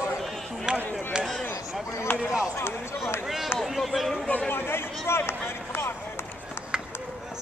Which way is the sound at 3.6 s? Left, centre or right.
Centre.